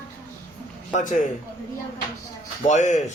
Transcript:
আছে? বয়স?